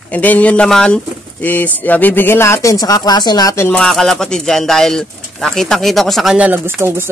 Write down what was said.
And then yun naman is bibigyan natin sa kaklase natin mga kalapatid dyan dahil nakita-kita ko sa kanya na gustong gusto.